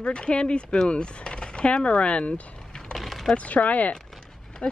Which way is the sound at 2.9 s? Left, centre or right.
Centre.